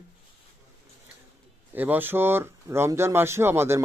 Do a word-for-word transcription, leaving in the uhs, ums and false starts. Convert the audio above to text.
এবছর রমজান মাসেও আমাদের।